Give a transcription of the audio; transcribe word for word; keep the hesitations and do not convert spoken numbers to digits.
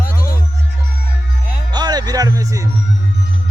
আরে বিরাট মেশিন।